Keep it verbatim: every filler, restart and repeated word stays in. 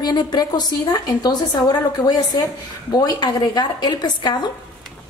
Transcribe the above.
Viene precocida, entonces ahora lo que voy a hacer, voy a agregar el pescado.